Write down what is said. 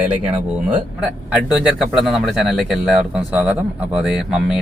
കടയിലേക്കാണ് പോകുന്നത്. നമ്മുടെ adventure couple എന്ന നമ്മുടെ ചാനലിലേക്ക് എല്ലാവർക്കും സ്വാഗതം. അപ്പോൾ അതേ മമ്മി